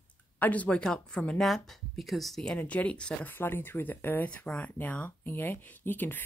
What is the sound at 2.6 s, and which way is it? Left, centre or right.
Speech, left.